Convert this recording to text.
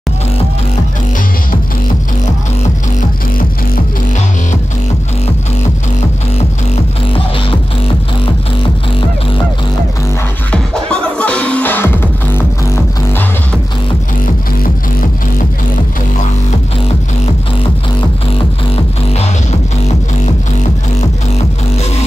(no speech)